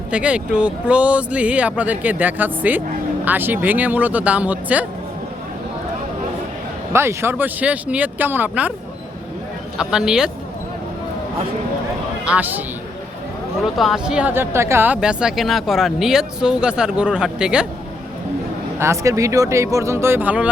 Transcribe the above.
থেকে একটু ক্লোজলি আপনাদেরকে দেখাচ্ছি। 80 ভেঙে মূলত দাম হচ্ছে। ভাই, সর্বশেষ নিয়ত কেমন আপনার? আপনার নিয়ত 80, মূলত 80,000 টাকা বেচা কেনা করার নিয়ত চৌগাছার গরুর হাট থেকে। আজকের ভিডিওটি এই পর্যন্তই। ভালো।